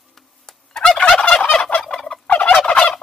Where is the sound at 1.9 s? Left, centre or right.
Left.